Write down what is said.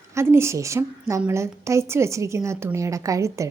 അതിനുശേഷം നമ്മൾ തയ്ച്ച് വെച്ചിരിക്കുന്ന തുണിയുടെ കഴുത്തെടുത്ത്.